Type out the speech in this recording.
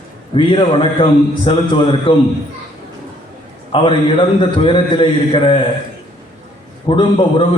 வீர வணக்கம் செலுத்துவதற்கும் அவரை இழந்த துயரத்திலே இருக்கிற குடும்ப உறவு.